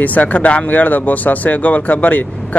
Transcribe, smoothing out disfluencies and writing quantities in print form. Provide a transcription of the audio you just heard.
Ka dhaca magaalada Boosaaso ee gobolka Bari.